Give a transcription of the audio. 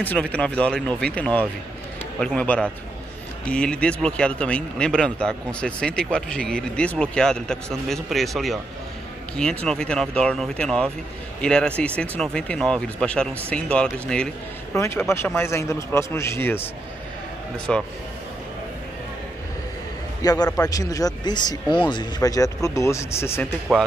599 dólares e 99. Olha como é barato. E ele desbloqueado também, lembrando, tá? Com 64 GB, ele desbloqueado, ele tá custando o mesmo preço ali, ó. 599 dólares e 99. Ele era 699, eles baixaram 100 dólares nele. Provavelmente vai baixar mais ainda nos próximos dias. Olha só. E agora, partindo já desse 11, a gente vai direto pro 12 de 64.